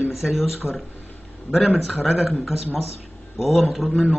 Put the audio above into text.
المثال يذكر، بيراميدز خرجك من كاس مصر وهو مطرود منه.